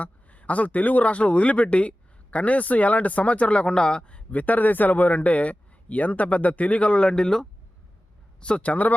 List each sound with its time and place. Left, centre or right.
0.0 s speech: left
4.0 s speech: left
7.1 s speech: centre
8.4 s speech: left